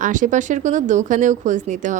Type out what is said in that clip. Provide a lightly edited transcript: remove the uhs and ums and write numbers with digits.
আশেপাশের কোনো দোকানেও খোঁজ নিতে হবে।